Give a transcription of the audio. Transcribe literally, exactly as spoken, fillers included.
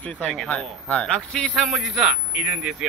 けど、はいはい、楽ちんさんも実はいるんですよ。